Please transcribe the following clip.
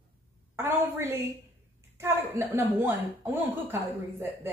I don't really, number one, we don't cook collard greens that